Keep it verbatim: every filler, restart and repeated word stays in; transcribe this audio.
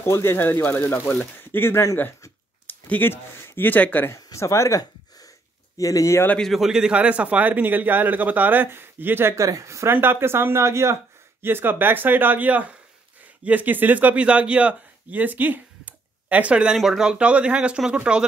खोल दिया शायद अली वाला जो लाख वाला, ये किस ब्रांड का है? ठीक है, ये चेक करें, सफ़ायर का है। ये लीजिए, ये वाला पीस भी खोल के दिखा रहे हैं, सफ़ायर भी निकल के आया, लड़का बता रहा है। ये चेक करें, फ्रंट आपके सामने आ गया, ये इसका बैक साइड आ गया, ये इसकी स्लीव का पीस आ गया, ये इसकी extra designing border. Trouser दिखाएं कस्टमर्स को, ट्राउजर।